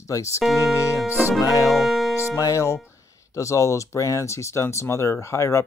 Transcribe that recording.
like Skimmi and Smile, does all those brands. He's done some other higher up